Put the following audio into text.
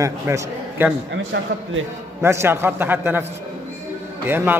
ماشي كمل. امشي على الخط ليه؟ ماشي على الخط حتى نفسه، يا اما على.